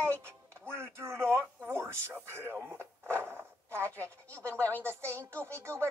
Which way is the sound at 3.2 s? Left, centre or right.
Right.